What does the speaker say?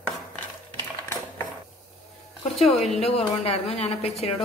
കുറച്ച് ഓയിലിന്റെ കുറവുണ്ടായിരുന്നു, ഞാനപ്പോൾ ഇച്ചിരി കൂടെ.